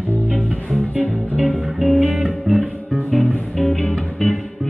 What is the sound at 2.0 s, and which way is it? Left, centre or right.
Music, centre.